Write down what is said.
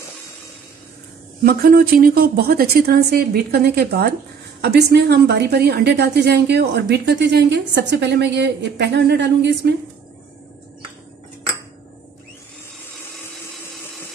मक्खन और चीनी को बहुत अच्छी तरह से बीट करने के बाद अब इसमें हम बारी बारी अंडे डालते जाएंगे और बीट करते जाएंगे। सबसे पहले मैं ये पहला अंडा डालूंगी इसमें।